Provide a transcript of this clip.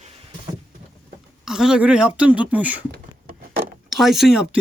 Arkadaşlar görüyor, yaptım tutmuş. Tyson yaptı.